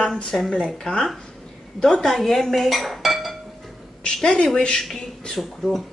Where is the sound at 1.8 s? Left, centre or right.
Centre.